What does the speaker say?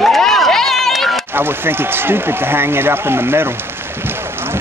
I would think it's stupid to hang it up in the middle.